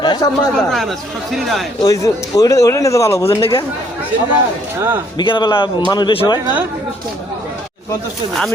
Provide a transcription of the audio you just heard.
ওই যে ওইটা নিতে ভালো, বুঝেন নাকি? বিকালবেলা মানুষ বেশি হয়। আমি।